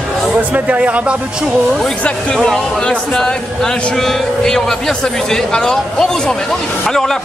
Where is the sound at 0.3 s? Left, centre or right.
Right.